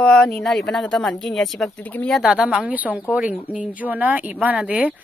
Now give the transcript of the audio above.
Nina re·bana gita man·gen ia chibakde. Dakeming ia dada ma·angni songko Ningjuona re·banade.